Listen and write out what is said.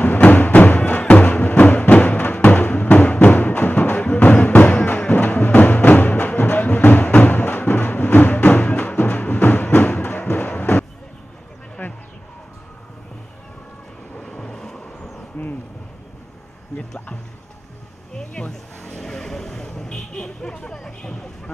ఇట్లా.